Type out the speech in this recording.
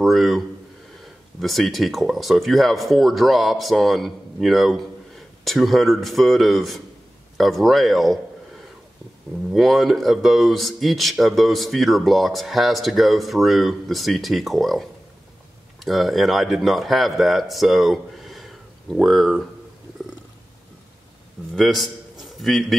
Through the CT coil. So if you have 4 drops on, you know, 200 foot of rail, one of those, each of those feeder blocks has to go through the CT coil. And I did not have that, so where these